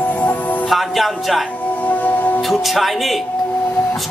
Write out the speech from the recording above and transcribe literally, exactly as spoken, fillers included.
Hanjiang Zhai to Chinese.